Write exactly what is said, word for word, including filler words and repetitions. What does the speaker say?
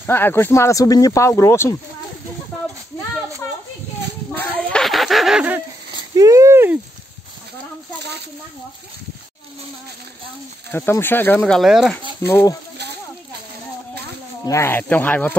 Ah, é acostumado a subir em pau grosso. Não, pau pequeno. Ih. Agora vamos chegar aqui na roça. Já estamos chegando, galera, no... É, tem um raiva.